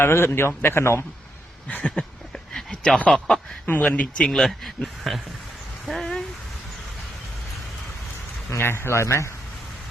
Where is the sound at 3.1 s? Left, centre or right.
Centre.